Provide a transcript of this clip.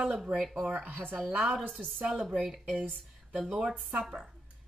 Celebrate or has allowed us to celebrate is the Lord's Supper.